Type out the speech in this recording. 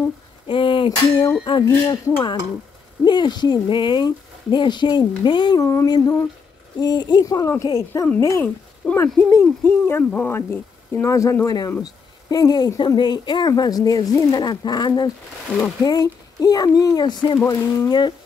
que eu havia coado. Mexi bem, deixei bem úmido e coloquei também uma pimentinha bode, que nós adoramos. Peguei também ervas desidratadas, coloquei, e a minha cebolinha.